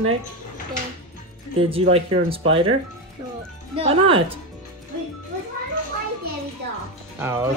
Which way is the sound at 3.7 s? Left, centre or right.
Centre.